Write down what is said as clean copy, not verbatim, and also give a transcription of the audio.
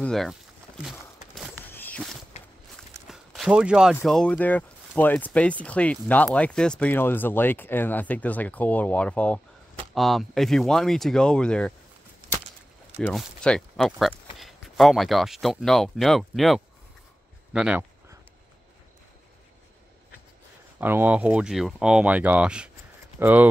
There. Shoot. Told you I'd go over there, but it's basically not like this, but you know, there's a lake and I think there's like a cool little waterfall. If you want me to go over there, you know, say, oh crap. Oh my gosh, don't, no, no, no. Not now. I don't want to hold you. Oh my gosh. Oh.